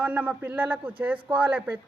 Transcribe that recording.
మా పిల్లలకు చేసుకోవాలి.